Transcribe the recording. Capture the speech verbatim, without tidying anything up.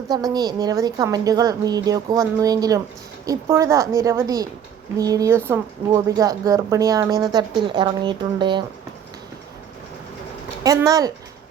തുടങ്ങി നിരവധി കമൻറ്റുകൾ വീഡിയോക്ക് വന്നുവെങ്കിലും ഇപ്പോഴിതാ നിരവധി വീഡിയോസും ഗോപിക ഗർഭിണിയാണ് എന്ന തരത്തിൽ ഇറങ്ങിയിട്ടുണ്ട്. എന്നാൽ.